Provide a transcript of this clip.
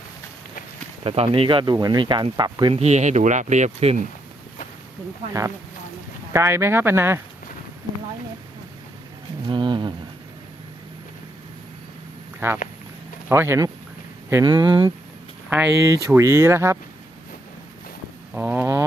แต่ตอนนี้ก็ดูเหมือนมีการปรับพื้นที่ให้ดูราบเรียบขึ้น เห็นควัน ครับ ลอยมา ไกลไหมครับอนนา 100 เมตรค่ะ อืมครับอ๋อเห็นไอฉุยแล้วครับ อ๋อ